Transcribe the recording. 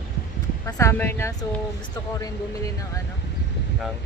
Pa-summer na, so gusto ko rin bumili ng ano. Ng?